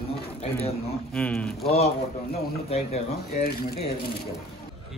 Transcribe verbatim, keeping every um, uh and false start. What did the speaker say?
Tight ஏறணும். ம். கோவா போட்டோம்னா இன்னும் டைட் ஏறும். ஏறிட்டு மட்டும் ஏற்கனவே நிற்கும்.